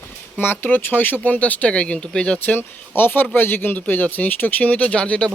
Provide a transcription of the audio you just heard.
মাত্র 650 টাকায় কিন্তু পেয়ে যাচ্ছেন, অফার প্রাইজে কিন্তু পেয়ে যাচ্ছেন। স্টক সীমিত, যার যেটা।